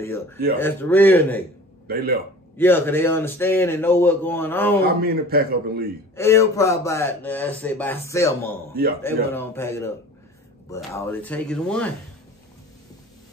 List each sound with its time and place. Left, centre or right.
0.0 s speech: centre
2.5 s speech: centre
4.8 s a man's voice: right
6.1 s speech: centre